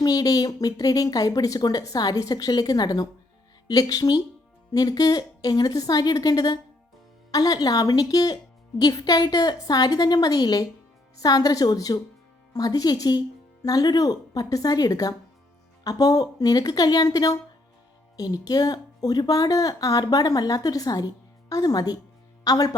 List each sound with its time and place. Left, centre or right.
0.0 s a woman's voice: left